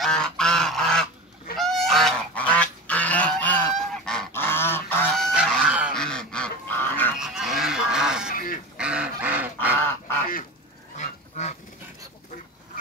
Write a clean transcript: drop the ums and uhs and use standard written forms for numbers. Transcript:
(no speech)